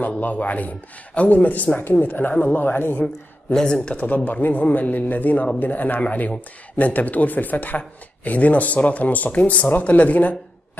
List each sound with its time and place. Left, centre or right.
0.2 s speech: left
3.5 s speech: left
3.9 s speech: left